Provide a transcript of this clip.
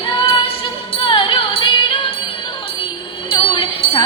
കരുതിടുന്നു നിന്നോട്.